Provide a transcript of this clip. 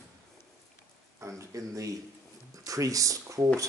And in the priest's quarter.